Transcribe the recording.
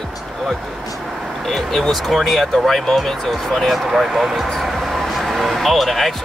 I liked it. It was corny at the right moments. It was funny at the right moments. Oh, and the action.